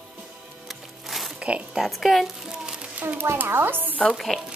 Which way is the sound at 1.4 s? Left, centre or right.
Right.